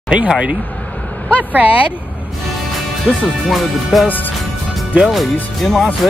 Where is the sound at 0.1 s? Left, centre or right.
Right.